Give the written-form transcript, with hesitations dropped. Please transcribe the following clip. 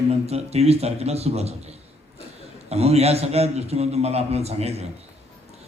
नंतर 23 तारखेला सुरुवात होते. आणि म्हणून या सगळ्या दृष्टिकोनातून मला आपल्याला सांगायचं.